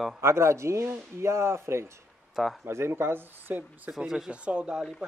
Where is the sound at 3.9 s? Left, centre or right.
Centre.